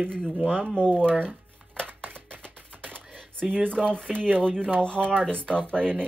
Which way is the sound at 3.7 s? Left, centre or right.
Left.